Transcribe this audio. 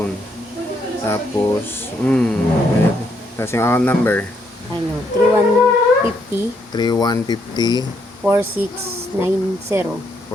Tapos, yung account number. Ano, 3150 3150 4690.